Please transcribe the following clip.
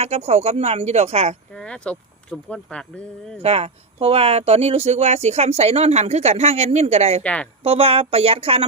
กับข้าวกับน้ำอยู่ดอกค่ะ จ้า สมพรปากเด้อ ค่ะ เพราะว่าตอนนี้รู้สึกว่าสิค่ำใสนอนหันคือกันทางแอดมินก็ได้ จ้า เพราะว่าประหยัดค่าน้ำ